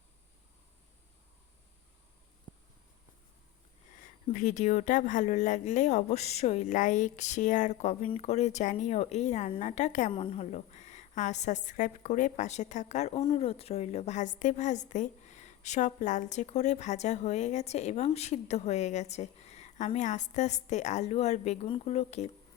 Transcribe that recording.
ভিডিওটা ভালো লাগলে অবশ্যই like, share, comment করে জানিও এই রান্নাটা কেমন হলো। আর সাবস্ক্রাইব করে পাশে থাকার অনুরোধ রইল। ভাজতে ভাজতে সব লালচে করে ভাজা হয়ে গেছে এবং সিদ্ধ হয়ে গেছে। আমি আস্তে আস্তে আলু আর বেগুনগুলোকে